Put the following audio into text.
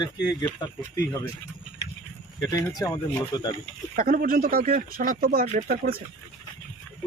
তাদেরকে গ্রেপ্তার করতেই হবে, এটাই হচ্ছে আমাদের মূলত দাবি। এখনো পর্যন্ত কাউকে শনাক্ত বা গ্রেপ্তার করেছে?